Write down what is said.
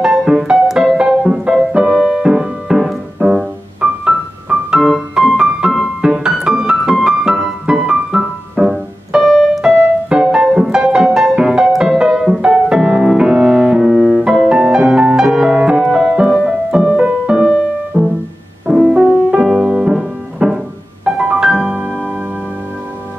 (no speech)